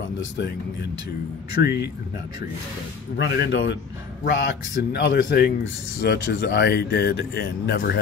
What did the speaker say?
Run this thing into tree, not trees, but run it into rocks and other things such as I did, and never had.